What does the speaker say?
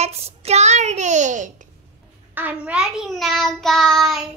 Get started. I'm ready now, guys.